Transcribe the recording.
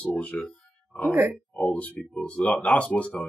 Soldier, all those people. So that's what's coming.